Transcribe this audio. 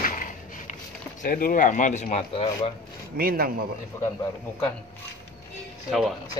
Saya dulu lama di Sumatera, Bang. Minang, Bapak. Di Pekanbaru, bukan. Jawa.